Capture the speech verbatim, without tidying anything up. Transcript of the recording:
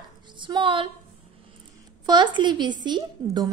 small. Firstly, we see.